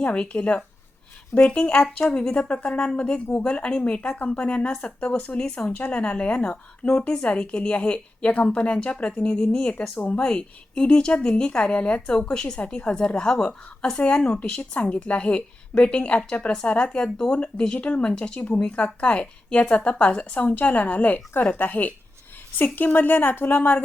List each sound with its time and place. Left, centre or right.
0.0 s a woman's voice: left
9.4 s a woman's voice: left
9.6 s a woman's voice: left